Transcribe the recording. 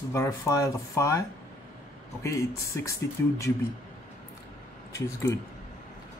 Verify the file. Okay, it's 62 GB, which is good.